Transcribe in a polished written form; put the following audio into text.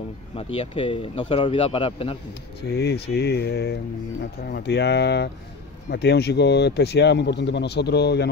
Matías, que no se le ha olvidado parar penalti. Sí, hasta Matías es un chico especial, muy importante para nosotros, ya no.